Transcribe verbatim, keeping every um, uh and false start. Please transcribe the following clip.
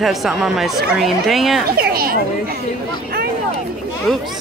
Have something on my screen. Dang it. Oops.